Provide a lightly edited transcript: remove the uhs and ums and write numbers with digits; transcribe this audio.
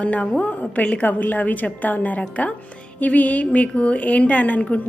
ఉన్నాము. పెళ్లి కబుర్లు అవి చెప్తా ఉన్నారు అక్క. ఇవి మీకు ఏంటని అనుకుంటున్నారు.